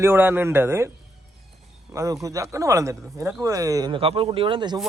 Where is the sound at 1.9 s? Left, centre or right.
Centre.